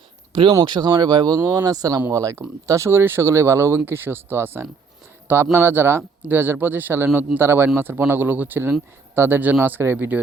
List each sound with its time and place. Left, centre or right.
0.8 s speech: right
1.2 s speech: right
2.0 s speech: right
3.8 s speech: right